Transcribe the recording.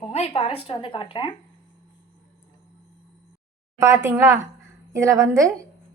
இப்போ அரைச்சிட்டு வந்து காட்டுறேன். பார்த்தீங்களா, இதில் வந்து